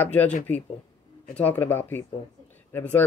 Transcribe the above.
Stop judging people and talking about people and observing.